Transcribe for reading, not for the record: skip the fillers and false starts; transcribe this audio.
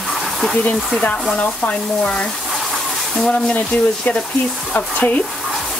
If you didn't see that one, I'll find more. And what I'm going to do is get a piece of tape.